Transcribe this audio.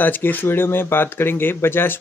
आज के इस वीडियो में बात करेंगे बजाज।